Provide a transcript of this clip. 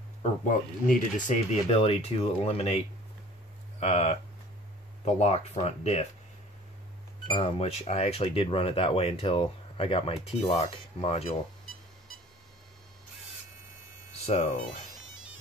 Or, well, needed to save the ability to eliminate the locked front diff, which I actually did run it that way until I got my T-lock module. So,